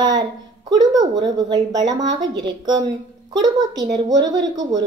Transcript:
குடும்ப உறவுகள் பலமாக இருக்கும். குடும்பத்தினர் ஒருவருக்கு